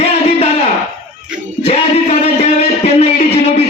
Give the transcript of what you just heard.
जे अजितदादा ज्यावेळेस त्यांना ईडीची नोटीस.